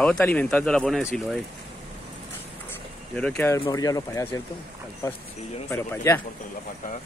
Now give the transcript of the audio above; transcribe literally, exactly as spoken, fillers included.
Está alimentando la pone de Siloé. Yo creo que es mejor llevarlo para allá, ¿cierto? Al pasto. Sí, yo no sé Pero para allá. Por traerla para acá.